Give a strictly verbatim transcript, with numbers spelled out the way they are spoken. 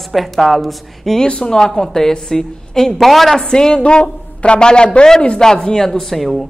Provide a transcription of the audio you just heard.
Despertá-los, e isso não acontece, embora sendo trabalhadores da vinha do Senhor.